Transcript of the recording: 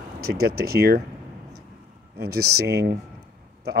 To get to here and just seeing the